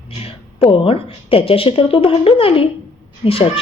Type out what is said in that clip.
पण त्याच्याशी तर तू भांडून आली. निशाची.